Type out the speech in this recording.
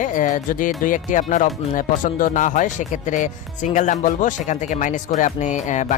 যদি দুই একটি আপনার পছন্দ না হয় সেক্ষেত্রে সিঙ্গেল দাম বলবো, সেখান থেকে মাইনাস করে আপনি।